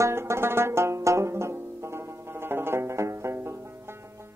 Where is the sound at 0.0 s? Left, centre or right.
Right.